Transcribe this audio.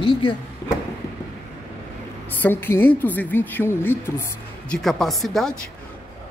São 521 litros de capacidade.